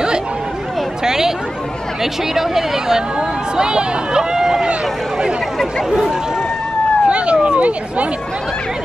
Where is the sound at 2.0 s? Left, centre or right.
Centre.